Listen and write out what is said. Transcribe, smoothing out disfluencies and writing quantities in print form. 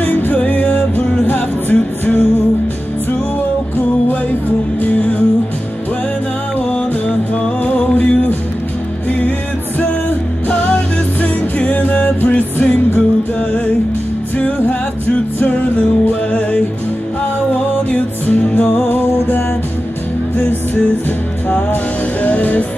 Think I ever have to do to walk away from you when I wanna hold you? It's the hardest thing in every single day to have to turn away. I want you to know that this is the hardest.